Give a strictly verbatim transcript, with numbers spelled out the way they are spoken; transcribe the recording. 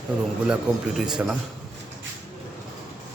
রুমগুলা complete হয়েছে না।